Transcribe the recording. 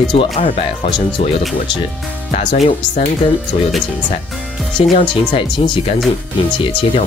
做200毫升左右的果汁，打算用3根左右的芹菜，先将芹菜清洗干净，并且切掉。